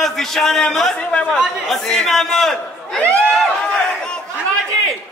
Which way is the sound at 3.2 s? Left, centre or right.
Centre.